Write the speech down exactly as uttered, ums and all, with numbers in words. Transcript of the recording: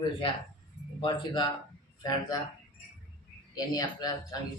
उपासिका शारदा यांनी आपल्याला सांगितलं.